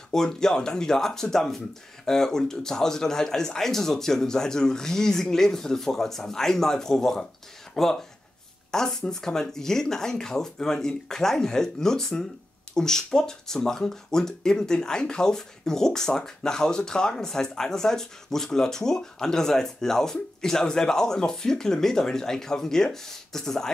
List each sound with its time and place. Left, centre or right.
0.1 s speech: centre